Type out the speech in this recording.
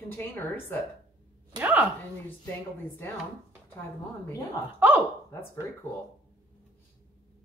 Containers that, Yeah. and you just dangle these down, tie them on maybe. Yeah. Oh, That's very cool.